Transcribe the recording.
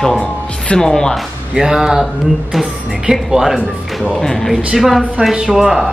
今日の質問は？いやー、うんとっすね、結構あるんですけど、一番最初は。